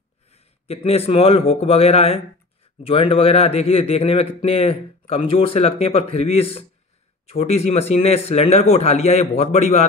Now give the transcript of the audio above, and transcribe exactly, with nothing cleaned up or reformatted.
कितने small hook वगैरह हैं, जॉइंट वगैरह देखिए देखने में कितने कमज़ोर से लगते हैं, पर फिर भी इस छोटी सी मशीन ने इस सिलेंडर को उठा लिया, ये बहुत बड़ी बात।